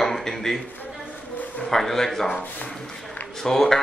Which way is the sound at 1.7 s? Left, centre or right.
Centre.